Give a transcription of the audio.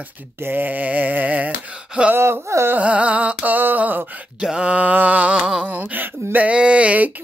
To death. Oh, oh, oh, don't make